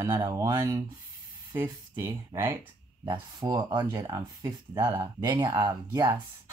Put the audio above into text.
Another 150, right? That's $450. Then you have gas.